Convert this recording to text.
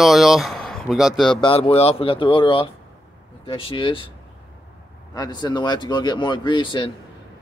Oh, y'all, we got the bad boy off. We got the rotor off. There she is. I had to send the wife to go get more grease, and